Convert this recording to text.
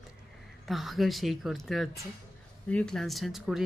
তো আমাকেও সেই করতে হচ্ছে। যাই হোক, লাঞ্চ টাঞ্চ করে।